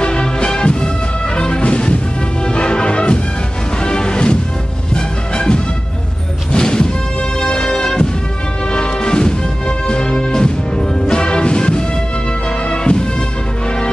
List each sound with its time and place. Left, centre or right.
0.0 s music: left